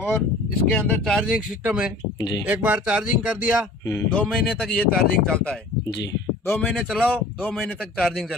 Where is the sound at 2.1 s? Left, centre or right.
Left.